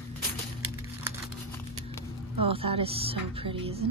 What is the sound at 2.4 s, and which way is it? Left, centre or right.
Speech, centre.